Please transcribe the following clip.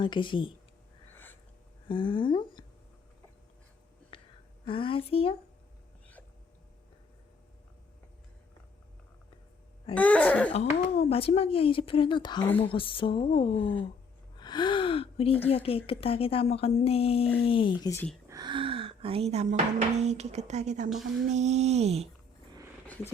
그지? 응? 아세요? 알지? 마지막이야. 이제 푸레나 다 먹었어. 우리 기어 깨끗하게 다 먹었네. 그지? 아이, 다 먹었네. 깨끗하게 다 먹었네.